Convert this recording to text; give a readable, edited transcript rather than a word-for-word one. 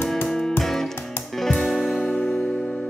(no speech)